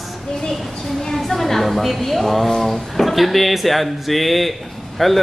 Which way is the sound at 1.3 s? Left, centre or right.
Centre.